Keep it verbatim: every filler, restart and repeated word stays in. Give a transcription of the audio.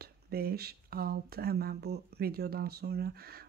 beş, altı. Hemen bu videodan sonra.